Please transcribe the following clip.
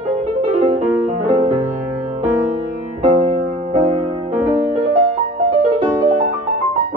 (no speech)